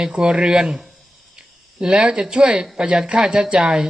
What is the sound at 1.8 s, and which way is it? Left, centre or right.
Speech, centre.